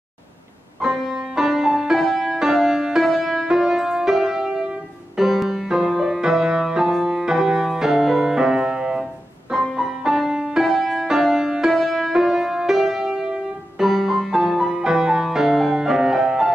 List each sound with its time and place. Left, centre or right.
0.8 s music: centre; by 9.0 s right
9.5 s music: centre
11.7 s music: centre